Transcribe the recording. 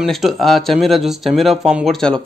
next ఆ చమీరా చూసి Chameera form కూడా చాలా